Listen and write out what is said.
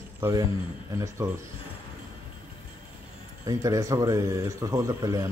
Todavía en estos interés sobre estos juegos de pelea.